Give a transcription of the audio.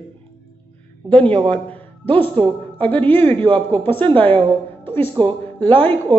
धन्यवाद। दोस्तों, अगर ये वीडियो आपको पसंद आया हो तो इसको लाइक और।